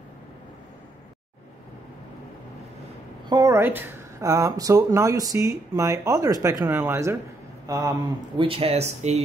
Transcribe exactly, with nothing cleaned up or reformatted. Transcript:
All right, um, so now you see my other spectrum analyzer, um, which has a